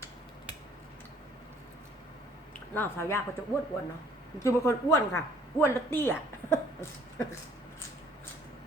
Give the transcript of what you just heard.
น้องสาวย่าก็จะอ้วนๆเนาะจริงๆเป็นคนอ้วนค่ะ อ้วนและเตี้ย